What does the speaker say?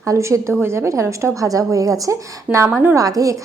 আলু সেদ্ধ হয়ে যাবে, ঢ্যাঁড়সটাও ভাজা হয়ে গেছে। নামানোর আগেই।